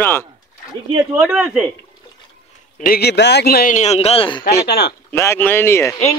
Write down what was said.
ڈگی اچ اݙ ویسے۔ ڈگی بیک میں نہیں انکل۔ کنا، کنا۔ بیک میں نہیں ہے۔